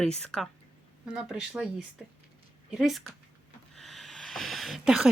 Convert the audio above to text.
Іриска. Вона прийшла їсти. Іриска. Та хай.